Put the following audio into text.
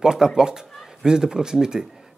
Porte à porte, visite de proximité.